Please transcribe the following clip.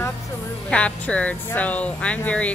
Absolutely. Captured. Yep. So I'm very